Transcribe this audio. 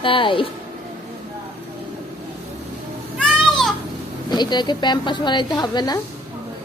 তাই এটাকে প্যাম্পাস বানাইতে হবে না?